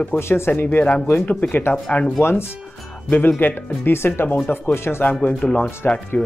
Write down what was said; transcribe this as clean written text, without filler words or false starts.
Questions anywhere, I'm going to pick it up, and once we will get a decent amount of questions, I'm going to launch that Q&A.